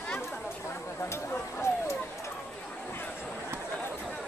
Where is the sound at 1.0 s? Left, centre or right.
Left.